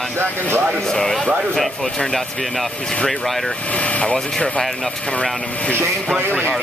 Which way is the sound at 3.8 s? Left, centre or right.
Left.